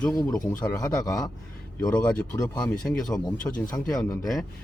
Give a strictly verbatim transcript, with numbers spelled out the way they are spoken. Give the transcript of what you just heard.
보조금으로 공사를 하다가 여러 가지 불협화음이 생겨서 멈춰진 상태였는데.